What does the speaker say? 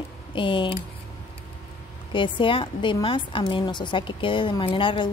Que sea de más a menos, o sea que quede de manera reducida.